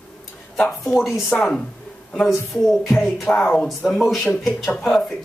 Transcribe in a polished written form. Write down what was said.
That 4D sun and those 4K clouds, the motion picture perfect.